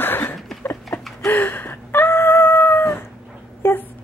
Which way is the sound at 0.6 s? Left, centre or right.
Left.